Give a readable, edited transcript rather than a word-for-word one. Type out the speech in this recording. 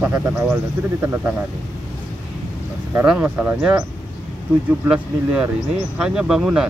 Kesepakatan awal dan sudah ditandatangani. Nah, sekarang masalahnya 17 miliar ini hanya bangunan.